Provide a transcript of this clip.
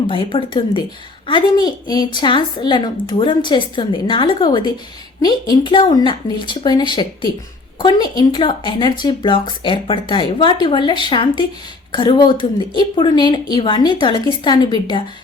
భయపడుతుంది. అది నీ ఛాన్స్లను దూరం చేస్తుంది. నాలుగవది, నీ ఇంట్లో ఉన్న నిలిచిపోయిన శక్తి. కొన్ని ఇంట్లో ఎనర్జీ బ్లాక్స్ ఏర్పడతాయి. వాటి వల్ల శాంతి కరువవుతుంది. ఇప్పుడు నేను ఇవన్నీ తొలగిస్తాను బిడ్డ.